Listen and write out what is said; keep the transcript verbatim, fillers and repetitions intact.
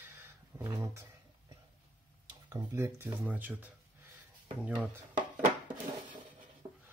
Вот. В комплекте, значит, идет.